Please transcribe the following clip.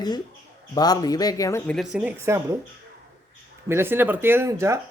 Barley ഇവയൊക്കെയാണ് മില്ലറ്റ്സിന് example. മില്ലറ്റ്സിന്റെ പ്രത്യേകത എന്ന് വെച്ചാൽ